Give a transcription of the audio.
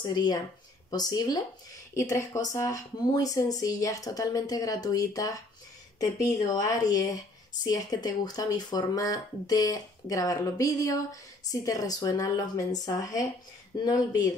Sería posible. Y tres cosas muy sencillas, totalmente gratuitas. Te pido, Aries, si es que te gusta mi forma de grabar los vídeos, si te resuenan los mensajes, no olvides.